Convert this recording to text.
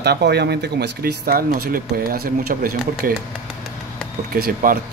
La tapa obviamente, como es cristal, no se le puede hacer mucha presión porque se parte.